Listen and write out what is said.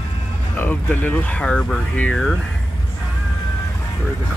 Of the little harbor here where the